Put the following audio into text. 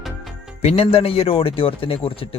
പിന്നെന്താണ് ഈ ഒരു ഓഡിറ്റോറിയത്തിനെ കുറിച്ചിട്ട്?